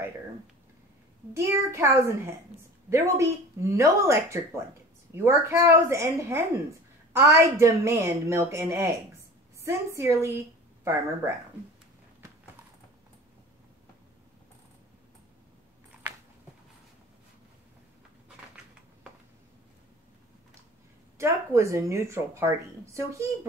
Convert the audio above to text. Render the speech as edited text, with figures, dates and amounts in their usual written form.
Dear cows and hens, there will be no electric blankets. You are cows and hens. I demand milk and eggs. Sincerely, Farmer Brown. Duck was a neutral party, so he